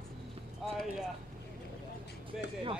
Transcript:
哎呀，对对。